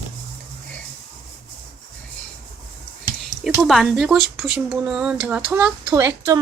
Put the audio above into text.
이거 만들고 싶으신 분은 제가 토마토 액젓.